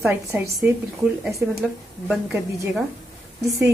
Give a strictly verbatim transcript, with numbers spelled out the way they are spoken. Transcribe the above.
Side side से बिल्कुल ऐसे मतलब बंद कर दीजिएगा, जिससे।